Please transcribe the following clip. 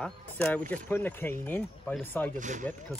So we're just putting a cane in by the side of the whip because